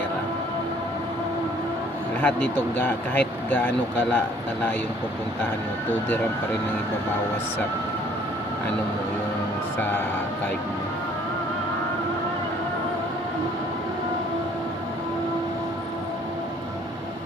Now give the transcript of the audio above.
Lahat dito, kahit gaano kalayong pupuntahan mo, 2 dirham pa rin ang ibabawas sa ano mo, yung sa card mo.